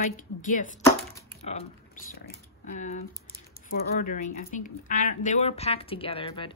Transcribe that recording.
Like gift. Oh, sorry. For ordering. I think they were packed together, but.